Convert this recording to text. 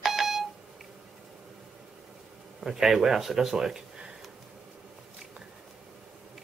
Okay, wow, so it does work.